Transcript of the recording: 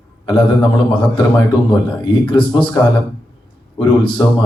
അല്ലാതെ നമ്മൾ മഹത്തരമായിട്ടൊന്നുമല്ല. ഈ ക്രിസ്മസ് കാലം ഒരു ഉത്സവം.